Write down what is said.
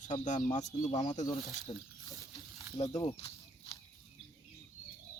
সাবধান, মাছ কিন্তু বাম হাতে ধরে ঠাসবেন। তুলে দেবো।